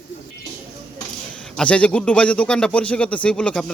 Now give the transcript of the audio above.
আচ্ছা, এই যে গুড্ডু ভাই যে দোকানটা পরিষ্কার করতেছে, এই উপলক্ষে আপনার।